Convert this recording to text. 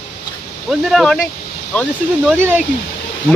বন্ধুরা, অনেক আমাদের শুধু নদী দেখি।